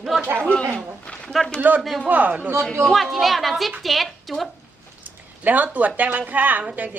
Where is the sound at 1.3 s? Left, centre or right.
Centre.